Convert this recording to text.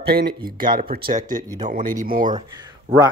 Paint it, you got to protect it. You don't want any more rot.